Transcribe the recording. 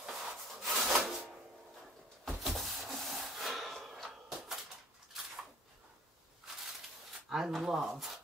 I love